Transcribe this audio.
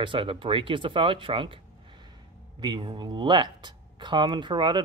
Sorry, the brachiocephalic trunk, the left common carotid.